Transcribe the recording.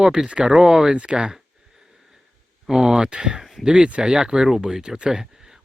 Тернопільська, Ровенська. От. Дивіться, як вирубують. Оце.